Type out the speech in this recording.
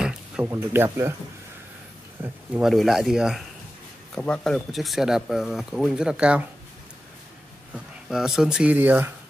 Không còn được đẹp nữa. Nhưng mà đổi lại thì các bác có được một chiếc xe đạp cấu hình rất là cao. Và sơn si thì.